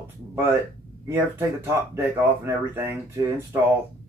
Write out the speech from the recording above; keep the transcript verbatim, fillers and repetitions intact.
But you have to take the top deck off and everything to install.